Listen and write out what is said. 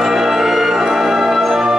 (no speech)